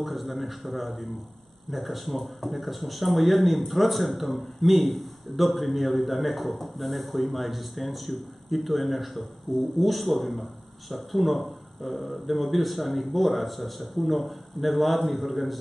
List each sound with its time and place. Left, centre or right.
0.0 s speech: centre